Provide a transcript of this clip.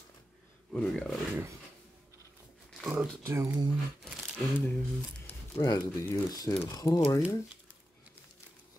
What do we got over here? Rise of the Unison Warrior.